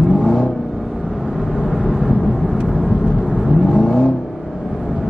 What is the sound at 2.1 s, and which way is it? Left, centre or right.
Vehicle, left.